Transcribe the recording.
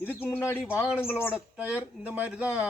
இதுக்கு முன்னாடி வாகனங்களோட டயர் இந்த மாதிரி தான்.